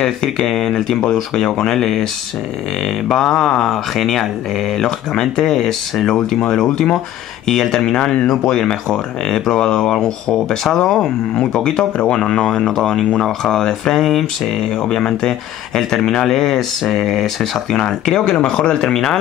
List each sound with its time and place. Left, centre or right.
0.0 s speech: centre
3.1 s speech: centre
3.6 s speech: centre
10.6 s speech: centre
11.7 s speech: left; by 17.7 s centre
17.7 s speech: centre